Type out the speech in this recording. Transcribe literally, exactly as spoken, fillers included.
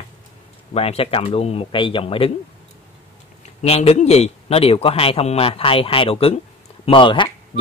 Và em sẽ cầm luôn một cây dòng máy đứng. Ngang đứng gì nó đều có hai thông thay hai độ cứng em hát.